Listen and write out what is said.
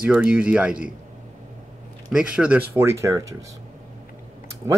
Your UDID. Make sure there's 40 characters.